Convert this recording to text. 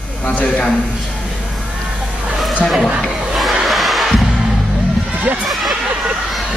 มาเจอกัน ใช่ป่าวะ?